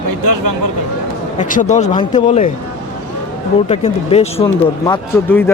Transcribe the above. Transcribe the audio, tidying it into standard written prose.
110 ভাঙতে বলে। গরুটা কিন্তু বেশ সুন্দর, মাত্র 2 দাঁত।